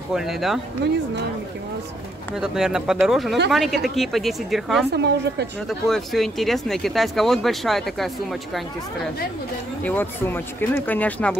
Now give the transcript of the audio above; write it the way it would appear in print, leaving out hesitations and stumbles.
Прикольный, да? Ну, не знаю, Микки Маус. Ну, этот, наверное, подороже. Но вот маленькие такие по 10 дирхам. Я сама уже хочу. Ну, такое все интересное, китайское. Вот большая такая сумочка антистресс. И вот сумочки. Ну и, конечно,